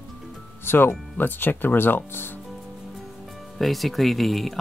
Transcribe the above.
So let's check the results. Basically, the